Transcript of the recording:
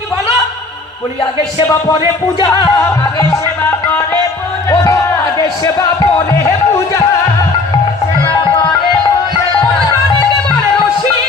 বলো? বলি আগে সেবা পরে পূজা। আগে সেবা পরে পূজা। ও আগে সেবা পরে পূজা। সেবা পরে পূজা। অনেকে বলে রসিক।